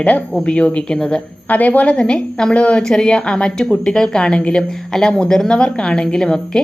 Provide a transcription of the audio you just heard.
ഉപയോഗിക്കുന്നത്. അതേപോലെ തന്നെ നമ്മൾ ചെറിയ മറ്റു കുട്ടികൾക്കാണെങ്കിലും അല്ല മുതിർന്നവർക്കാണെങ്കിലും ഒക്കെ.